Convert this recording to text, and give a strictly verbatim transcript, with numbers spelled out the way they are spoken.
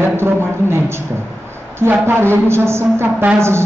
Eletromagnética, que aparelhos já são capazes.